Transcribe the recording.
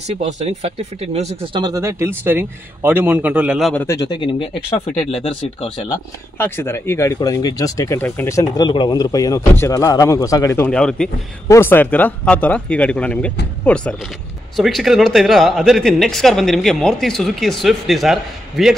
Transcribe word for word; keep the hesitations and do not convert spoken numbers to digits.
C power steering factory fitted music system ಇರ್ತದೆ tilt steering audio mount control ಎಲ್ಲ ಬರುತ್ತೆ ಜೊತೆಗೆ ನಿಮಗೆ extra fitted leather seat covers ಎಲ್ಲ ಹಾಕ್ಸಿದ್ದಾರೆ ಈ ಗಾಡಿ ಕೂಡ ನಿಮಗೆ just take and drive condition ಇದರಲ್ಲೂ ಕೂಡ ಒಂದು ರೂಪಾಯಿ ಏನೋ ಖರ್ಚಿರಲ್ಲ ಆರಾಮಾಗಿ ಹೊಸ ಗಾಡಿ ತೊಗೊಂಡು ಯಾವ ರೀತಿ ಓಡಿಸ್ತಾ ಇರ್ತೀರಾ ಆ ಥರ ಈ ಗಾಡಿ ಕೂಡ ನಿಮಗೆ ಓಡಿಸ್ತಾ ಇರ್ಬೋದು ಸೊ ವೀಕ್ಷಕರು ನೋಡ್ತಾ ಇದ್ದೀರಾ ಅದೇ ರೀತಿ ನೆಕ್ಸ್ಟ್ ಕಾರ್ ಬಂದು ನಿಮಗೆ Maruti Suzuki Swift Dzire V X.